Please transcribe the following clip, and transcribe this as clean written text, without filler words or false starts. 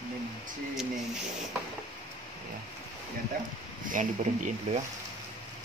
Sini. Ya. Yang diberhentiin dulu ya.